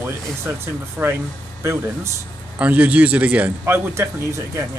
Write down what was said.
Instead of timber frame buildings. And you'd use it again? I would definitely use it again,